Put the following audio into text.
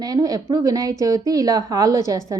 నేను ఎప్పుడు వినాయక చవితి ఇలా హాల్లో చేస్తాను.